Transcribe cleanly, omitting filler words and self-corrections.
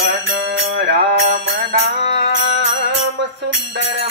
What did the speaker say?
राम नाम सुंदर.